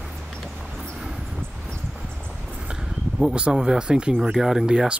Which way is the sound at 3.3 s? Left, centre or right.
Centre.